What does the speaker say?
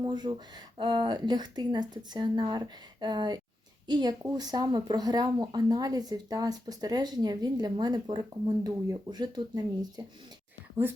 Можу лягти на стаціонар, і яку саме програму аналізів та спостереження він для мене порекомендує уже тут на місці.